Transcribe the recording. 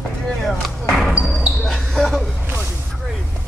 Damn. That was fucking crazy.